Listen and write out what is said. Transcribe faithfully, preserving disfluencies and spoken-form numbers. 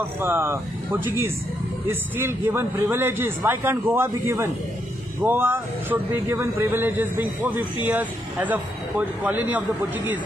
Of Portuguese is still given privileges. Why can't Goa be given? Goa should be given privileges being four fifty years as a colony of the Portuguese.